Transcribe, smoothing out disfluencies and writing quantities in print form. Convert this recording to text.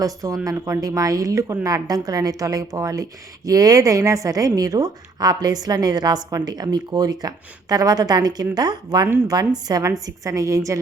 వస్తూ ఉందనుకోండి, మా ఇల్లుకున్న అడ్డంకులు అనేవి తొలగిపోవాలి. ఏదైనా సరే మీరు ఆ ప్లేస్లో అనేది రాసుకోండి మీ కోరిక. తర్వాత దాని కింద 1176 అనే ఏంజల్.